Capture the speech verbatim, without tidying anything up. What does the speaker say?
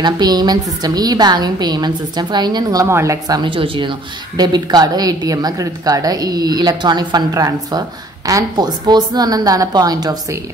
Payment system, e banking payment system കഴിഞ്ഞ നിങ്ങളെ model എക്സാമിന് ചോദിച്ചിരുന്നു. Debit card, A T M, credit card, ഈ electronic fund transfer and P O S. P O S എന്ന് പറഞ്ഞാൽ എന്താണ്? Point of sale.